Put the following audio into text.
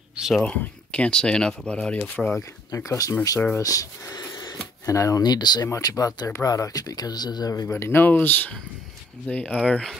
So, can't say enough about AudioFrog, their customer service, and I don't need to say much about their products because, as everybody knows, they are